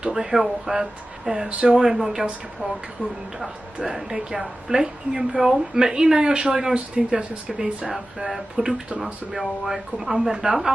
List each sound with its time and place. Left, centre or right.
0.1 s a woman's voice: centre
3.3 s a woman's voice: centre